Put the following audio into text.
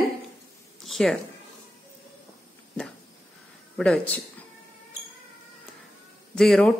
Here ഇവിടെ വെച്ചു 0.